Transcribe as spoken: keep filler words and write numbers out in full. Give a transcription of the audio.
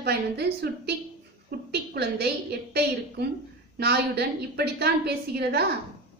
Point வந்து சுட்டி குட்டி குழந்தை எட்ட இருக்கும் நாயுடன் இப்படித்தான் பேசுகிறதா?